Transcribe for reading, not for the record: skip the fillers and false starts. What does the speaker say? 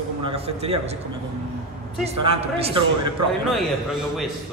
Come una caffetteria, così come un ristorante, un bistrò vero e proprio. Per noi è proprio questo.